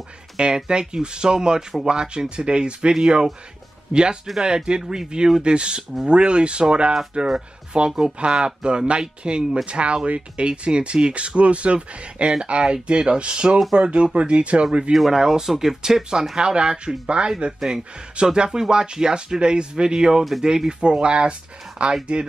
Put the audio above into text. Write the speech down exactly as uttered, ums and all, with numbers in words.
And thank you so much for watching today's video. Yesterday, I did review this really sought after Funko Pop, the Night King Metallic A T and T exclusive, and I did a super duper detailed review, and I also give tips on how to actually buy the thing. So definitely watch yesterday's video. The day before last, I did